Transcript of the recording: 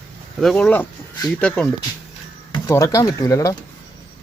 അത് കൊള്ളാം, സീറ്റൊക്കെ ഉണ്ട്. തുറക്കാൻ പറ്റൂലല്ലടാ.